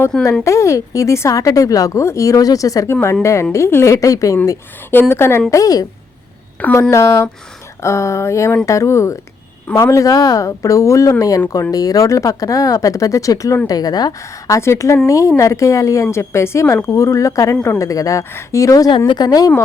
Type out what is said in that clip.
అవుతుందంటే ఇది Saturday vlog, ఈ రోజు వచ్చేసరికి మండే అండి. లేట్ అయిపోయింది. ఎందుకనంటే మొన్న ఏమంటారు, మామూలుగా ఇప్పుడు ఊళ్ళు ఉన్నాయి అనుకోండి, రోడ్ల పక్కన పెద్ద పెద్ద చెట్లు ఉంటాయి కదా, ఆ చెట్లన్నీ నరికేయాలి అని చెప్పేసి మనకు ఊరుల్లో కరెంట్ ఉండదు కదా ఈరోజు. అందుకనే.